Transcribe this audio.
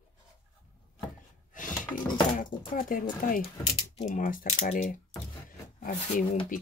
Și după aia cu cuterul tai puma asta care ar fi un pic.